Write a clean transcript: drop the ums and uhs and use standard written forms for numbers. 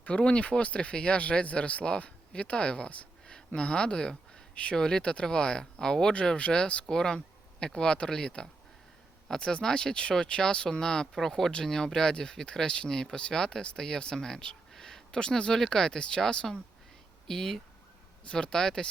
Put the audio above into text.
Перунів острів і я, жрець Зарислав, вітаю вас. Нагадую, що літо триває, а отже вже скоро екватор літа. А це значить, що часу на проходження обрядів відхрещення і посвяти стає все менше. Тож не зволікайте з часом і звертайтеся.